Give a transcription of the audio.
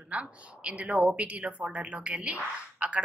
ఇందులో ఓపీటీలో ఫోల్డర్లోకి వెళ్ళి అక్కడ.